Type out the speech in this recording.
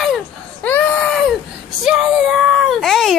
Shut it off! Hey!